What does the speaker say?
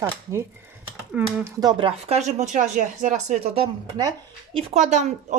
Szatni. Dobra, w każdym bądź razie zaraz sobie to domknę i wkładam.